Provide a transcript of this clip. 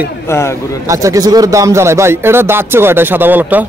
হ্যাঁ, আচ্ছা, কিছু করে দাম জানাই ভাই। এটা দাঁতছে কয়টা সাদা বলদটা?